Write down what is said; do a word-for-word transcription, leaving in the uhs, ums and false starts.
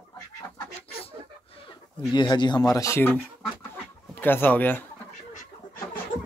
ये है जी हमारा शेरू, अब कैसा हो गया।